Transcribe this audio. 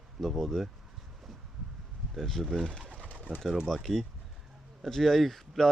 Do wody. Też żeby na te robaki. Znaczy ja ich